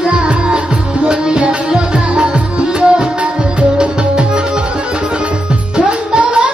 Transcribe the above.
বলিয়া দিল।